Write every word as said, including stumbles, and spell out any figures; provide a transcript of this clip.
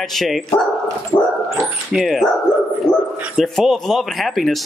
Shape. Yeah. They're full of love and happiness.